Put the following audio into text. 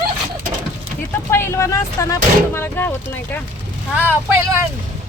तिथं पैलवान असताना पण तुम्हाला गावत नाही का? हा, पैलवान.